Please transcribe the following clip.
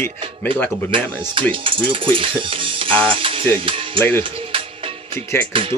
Make like a banana and split real quick. I tell you later. Kit Kat can do.